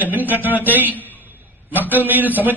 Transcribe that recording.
மின் கட்டணத்தை மக்கள் மீது.